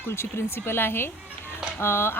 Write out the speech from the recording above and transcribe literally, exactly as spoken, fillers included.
स्कूलची principal आहे. अ,